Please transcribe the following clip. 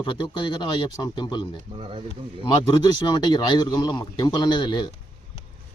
ప్రతి ఒక్క దగ్గర అయ్యప్ప స్వామి టెంపుల్ ఉంది. మా దురదృష్టం ఏమంటే ఈ రాయదుర్గంలో మాకు టెంపుల్ అనేది లేదు.